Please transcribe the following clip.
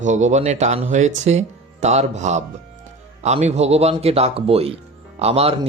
ভগবানে টান হয়েছে তার ভাব। আমি ভগবানকে ডাকবই, আমার।